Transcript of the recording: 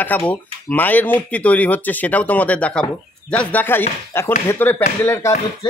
দেখাবো মায়ের মূর্তি তৈরি হচ্ছে, সেটাও তোমাদের দেখাবো। জাস্ট দেখাই, এখন ভেতরে প্যান্ডেলের কাজ হচ্ছে।